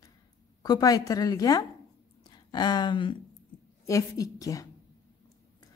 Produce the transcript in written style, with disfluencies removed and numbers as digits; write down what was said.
Ko'paytirilgan F2.